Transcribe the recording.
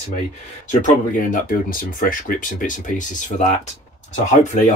to me. So we're probably going to end up building some fresh grips and bits and pieces for that. So hopefully I